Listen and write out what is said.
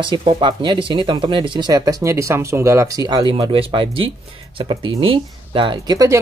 Pop-up-nya di sini teman-teman ya. Di sini saya tesnya di Samsung Galaxy A52s 5G seperti ini. Nah, kita jangan